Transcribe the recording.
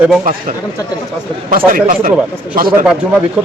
এবং 5 তারিখ শুক্রবার বাদ জুমা বিক্ষোভ।